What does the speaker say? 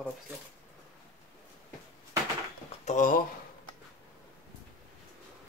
نقطعوها.